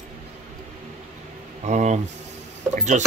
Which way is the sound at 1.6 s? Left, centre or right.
Right.